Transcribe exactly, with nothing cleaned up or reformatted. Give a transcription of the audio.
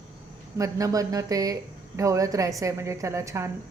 मधनं मधनं ते ढवळत राहायचं आहे, म्हणजे त्याला छान.